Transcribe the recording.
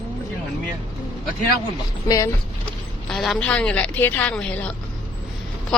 ที่หอนเมียเอาที่นั่งคุณบ่ แมน ไปตามทางนี่แหละ เททางมาให้แล้ว